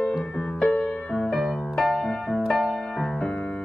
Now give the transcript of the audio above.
(no speech)